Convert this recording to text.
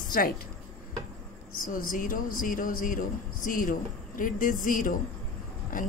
Right. So 0 0 0 0, read this 0 and